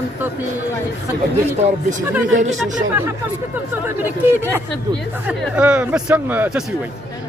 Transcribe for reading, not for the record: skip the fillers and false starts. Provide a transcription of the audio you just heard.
Tameṭṭut ixeddmen. Ad d-yefk Rebbi si tmital-is, ncallah. Parce que tameṭṭut am nekkini. Massa taselwayt.